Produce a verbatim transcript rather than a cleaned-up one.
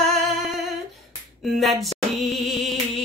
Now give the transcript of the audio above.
that Jesus.